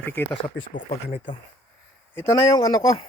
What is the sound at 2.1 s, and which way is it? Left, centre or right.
Speech, left.